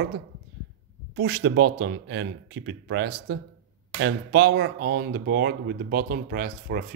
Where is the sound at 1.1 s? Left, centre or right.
Right.